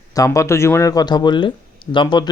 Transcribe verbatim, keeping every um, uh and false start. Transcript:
দাম্পত্য জীবনের কথা বললে দাম্পত্য।